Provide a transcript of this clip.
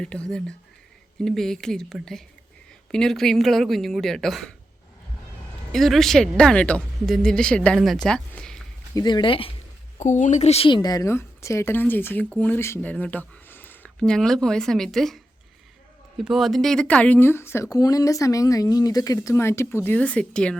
കേട്ടോ. അതുണ്ട് ഇതിന്റെ ബേക്കിലിരിപ്പുണ്ടേ. പിന്നെ ഒരു ക്രീം കളർ കുഞ്ഞും കൂടി കേട്ടോ. ഇതൊരു ഷെഡാണ് കേട്ടോ. ഇതെന്തിന്റെ ഷെഡാണെന്ന് വെച്ചാൽ ഇതിവിടെ കൂണ് കൃഷി ഉണ്ടായിരുന്നു. ചേട്ടനും ചേച്ചിക്കും കൂണ് കൃഷി ഉണ്ടായിരുന്നു കേട്ടോ. അപ്പം ഞങ്ങൾ പോയ സമയത്ത് ഇപ്പോൾ അതിന്റെ ഇത് കഴിഞ്ഞു, കൂണിന്റെ സമയം കഴിഞ്ഞു. ഇനി ഇതൊക്കെ എടുത്ത് മാറ്റി പുതിയത് സെറ്റ് ചെയ്യണം.